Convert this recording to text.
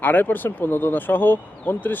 2.5% প্রণোদনা সহ 29।